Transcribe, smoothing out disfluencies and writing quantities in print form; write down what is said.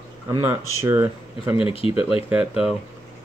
I'm not sure if I'm going to keep it like that though.